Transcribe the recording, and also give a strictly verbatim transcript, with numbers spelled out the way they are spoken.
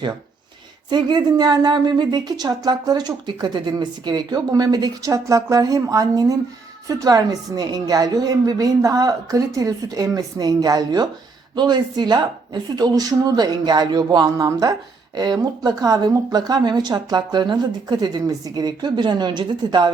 Sevgili dinleyenler, memedeki çatlaklara çok dikkat edilmesi gerekiyor. Bu memedeki çatlaklar hem annenin süt vermesini engelliyor hem bebeğin daha kaliteli süt emmesini engelliyor. Dolayısıyla süt oluşumunu da engelliyor bu anlamda. E, mutlaka ve mutlaka meme çatlaklarına da dikkat edilmesi gerekiyor. Bir an önce de tedavi